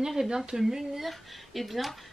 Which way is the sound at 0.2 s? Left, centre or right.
Centre.